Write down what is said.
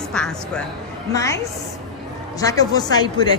Páscoa. Mas, já que eu vou sair por aqui,